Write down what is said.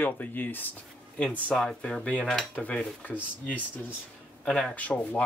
Feel the yeast inside there being activated, because yeast is an actual